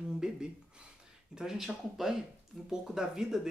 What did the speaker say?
Um bebê. Então a gente acompanha um pouco da vida.